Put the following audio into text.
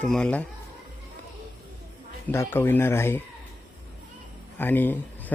तुम्हाला दाखविणार आहे. आणि.